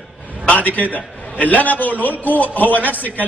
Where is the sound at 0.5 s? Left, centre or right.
Left.